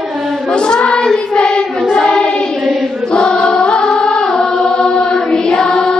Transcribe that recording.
Most highly favored lady, Gloria.